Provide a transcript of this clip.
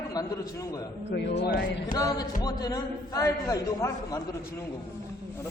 만들어 주는 거야. 그 요 라인. 그 다음에 두 번째는 사이드가 이동하게끔 만들어 주는 거고.